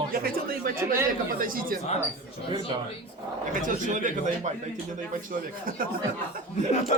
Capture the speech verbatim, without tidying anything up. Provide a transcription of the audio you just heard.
Я хотел наебать человека, подождите. Я хотел человека наебать, дайте мне наебать человека.